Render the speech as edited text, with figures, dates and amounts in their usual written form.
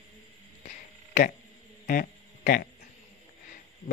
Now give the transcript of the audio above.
កអក។